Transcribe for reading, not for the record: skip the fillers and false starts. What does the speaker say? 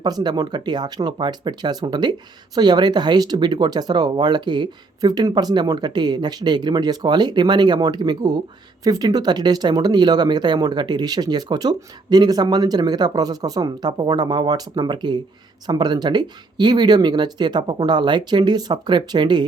Percent amount కట్టి ఆక్షన్లో participate చేయాల్సి ఉంటుంది. సో ఎవరైతే highest bid coat చేస్తారో వాళ్ళకి 15% అమౌంట్ కట్టి next day agreement చేసుకోవాలి. రిమైనింగ్ అమౌంట్కి మీకు 15 to 30 days time ఉంటుంది. ఈలోగా మిగతా అమౌంట్ కట్టి రిజిస్ట్రేషన్ చేసుకోవచ్చు. దీనికి సంబంధించిన మిగతా ప్రాసెస్ కోసం తప్పకుండా మా వాట్సాప్ నెంబర్కి సంప్రదించండి. ఈ వీడియో మీకు నచ్చితే తప్పకుండా లైక్ చేయండి, సబ్స్క్రైబ్ చేయండి.